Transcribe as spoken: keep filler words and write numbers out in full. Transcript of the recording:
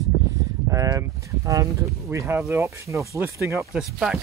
Um, and we have the option of lifting up this back.